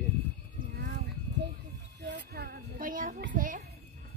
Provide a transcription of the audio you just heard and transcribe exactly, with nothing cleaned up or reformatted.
Não, tem que ser o Põe você.